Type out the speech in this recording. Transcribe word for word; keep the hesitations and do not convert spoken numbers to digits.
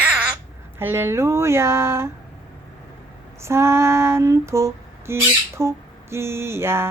할렐루야. 산 토끼 토끼야.